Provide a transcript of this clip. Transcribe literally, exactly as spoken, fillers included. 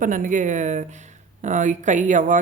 ನನಗೆ ಈ ಕೈ ಯಾವಾಗ.